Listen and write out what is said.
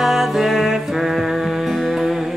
Rutherford.